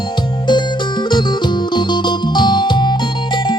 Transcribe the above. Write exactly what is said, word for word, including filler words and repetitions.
(no speech)